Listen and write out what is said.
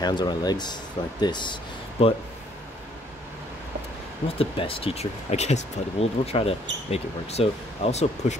Hands on my legs like this, but I'm not the best teacher, I guess, but we'll try to make it work. So I also push.